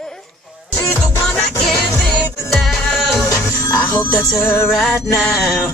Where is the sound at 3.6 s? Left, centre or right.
Left.